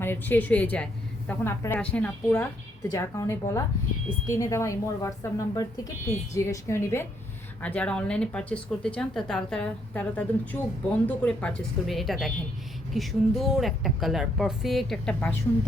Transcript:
মানে শেষ হয়ে যায়, তখন আপনারা আসেন আপুরা। তো যার কারণে বলা, স্ক্রিনে দেওয়া ইমোর হোয়াটসঅ্যাপ নাম্বার থেকে প্লিজ জিজ্ঞেস করে নেবেন। আর যারা অনলাইনে পারচেস করতে চান, তা তারা তারা তারা একদম চোখ বন্ধ করে পারচেস করবেন। এটা দেখেন কি সুন্দর একটা কালার, পারফেক্ট একটা বাসন্তী।